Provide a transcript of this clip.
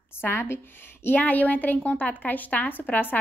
Sabe? E aí eu entrei em contato com a Estácio para saber.